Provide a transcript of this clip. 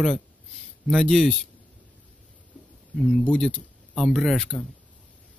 Надеюсь, будет амбрешка.